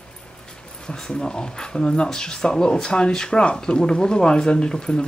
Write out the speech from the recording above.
Fasten that off, and then that's just that little tiny scrap that would have otherwise ended up in the